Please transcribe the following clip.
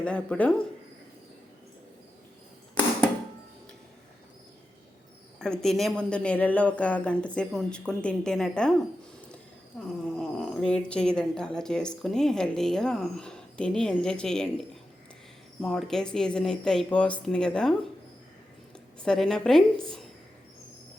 కదా ఇప్పుడు. అవి తినే ముందు నీళ్ళల్లో ఒక గంట సేపు ఉంచుకుని తింటేనట వేడి చేయదంట. అలా చేసుకుని హెల్తీగా తిని ఎంజాయ్ చేయండి. మామిడికాయ సీజన్ అయితే అయిపోతుంది కదా. సరేనా ఫ్రెండ్స్?